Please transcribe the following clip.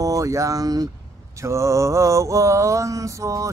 모양 저원소.